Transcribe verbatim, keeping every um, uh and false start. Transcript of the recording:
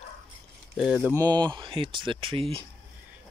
Uh, the more heat the tree.